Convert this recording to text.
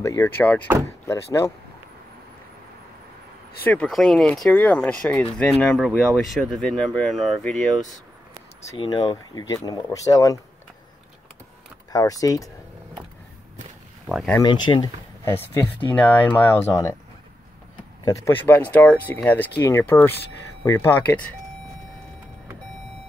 But your charge, let us know. Super clean interior. I'm going to show you the VIN number. We always show the VIN number in our videos so you know you're getting what we're selling. Power seat, like I mentioned, has 59 miles on it. Got the push button start, so you can have this key in your purse or your pocket.